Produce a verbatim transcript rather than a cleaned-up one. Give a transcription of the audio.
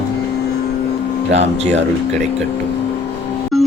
ராம்ஜி அருள் கிடைக்கட்டும்.